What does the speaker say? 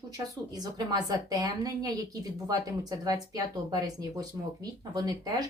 Часу, і, зокрема, затемнення, які відбуватимуться 25 березня і 8 квітня, вони теж.